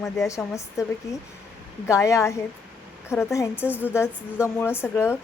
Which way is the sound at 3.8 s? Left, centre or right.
Centre.